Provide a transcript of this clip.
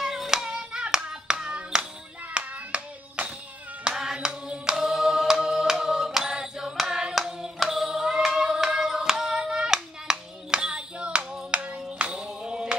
Manunggo, bajo manunggo.